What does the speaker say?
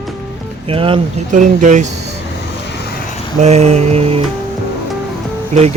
Yan, ito rin guys. May.